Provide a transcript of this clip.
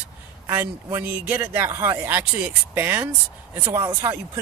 And when you get it that hot, it actually expands. And so while it's hot, you put